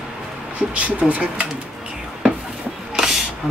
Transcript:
후추도 살짝 넣을게요.